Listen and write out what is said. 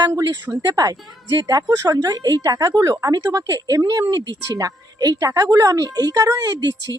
গাঙ্গুলি শুনতে পায় যে দেখো সঞ্জয়, এই টাকাগুলো আমি তোমাকে এমনি এমনি দিচ্ছি না, এই টাকাগুলো আমি এই কারণেই দিচ্ছি।